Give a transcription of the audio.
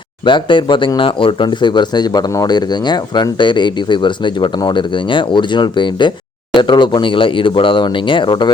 Back tyre பார்த்தீங்கன்னா ஒரு 25% பட்டனோடு இருக்குதுங்க. ஃப்ரண்ட் டயர் 85% பட்டனோடு இருக்குதுங்க. Original paint, petrol பணிகளை ஈடுபடாத வண்டிங்க. ரொட்டவே.